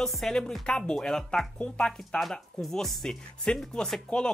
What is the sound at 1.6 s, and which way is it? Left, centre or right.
Speech, left.